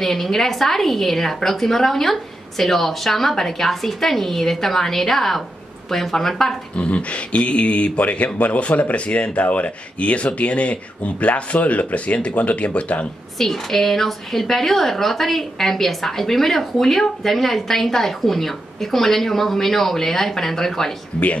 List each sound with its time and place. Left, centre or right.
0.0 s a woman's voice: centre
6.8 s speech: left
13.4 s a woman's voice: centre